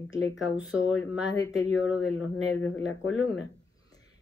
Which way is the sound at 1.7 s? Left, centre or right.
Left.